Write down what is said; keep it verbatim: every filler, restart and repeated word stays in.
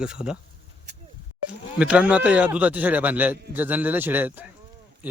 साधा. मित्रांनो, आता या दुधाच्या शेळ्या बांधल्या आहेत, ज्या जनलेल्या शेळ्या आहेत.